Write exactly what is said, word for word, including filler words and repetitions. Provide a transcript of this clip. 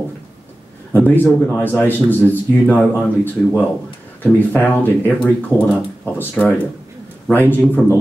And these organisations, as you know only too well, can be found in every corner of Australia, ranging from the